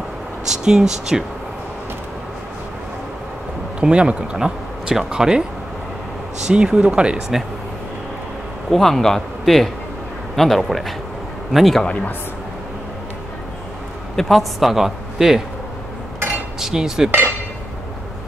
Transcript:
チキンシチュー。トムヤムクンかな、違う、カレー、シーフードカレーですね。ご飯があって、なんだろうこれ、何かがあります。で、パスタがあって、チキンスープ。